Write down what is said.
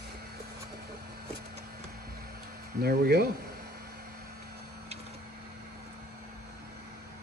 And there we go.